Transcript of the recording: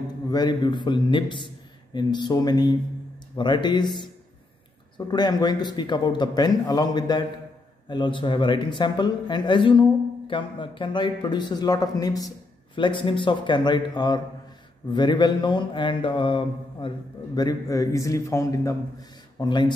Very beautiful nibs in so many varieties. So today I'm going to speak about the pen. Along with that, I'll also have a writing sample. And as you know, Kanwrite produces a lot of nibs. Flex nibs of Kanwrite are very well known and are very easily found in the online.